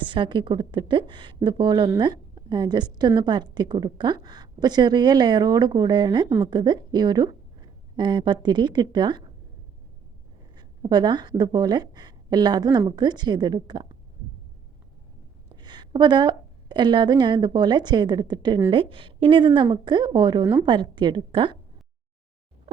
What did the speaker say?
പ്രസ്സാക്കി കൊടുത്തിട്ട് ഇതുപോലൊന്ന് ജസ്റ്റ് ഒന്ന് പരത്തി കൊടുക്കുക. അപ്പോൾ ചെറിയ ലെയറോട് കൂടെയാണ് നമുക്കിത് ഈ ഒരു പത്തിരി കിട്ടുക. അപ്പോൾ അതാ ഇതുപോലെ എല്ലാതും നമുക്ക് ചെയ്തെടുക്കാം. അപ്പോൾ അതാ എല്ലാതും ഞാൻ ഇതുപോലെ ചെയ്തെടുത്തിട്ടുണ്ട്. ഇനി ഇത് നമുക്ക് ഓരോന്നും പരത്തിയെടുക്കാം.